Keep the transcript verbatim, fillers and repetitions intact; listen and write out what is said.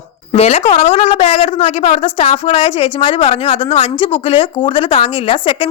വില കുറവുകളുള്ള ബാഗ് എടുത്ത് നോക്കിയപ്പോൾ അവിടുത്തെ സ്റ്റാഫുകളായ ചേച്ചിമാർ പറഞ്ഞു, അതൊന്നും അഞ്ച് ബുക്കിൽ കൂടുതൽ താങ്ങില്ല, സെക്കൻഡ്.